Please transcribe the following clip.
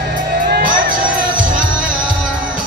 বছরের ছায়া।